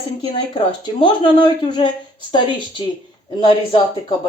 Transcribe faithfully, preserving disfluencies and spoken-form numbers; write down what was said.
Найкращі. Можна навіть вже старіші нарізати кабачки.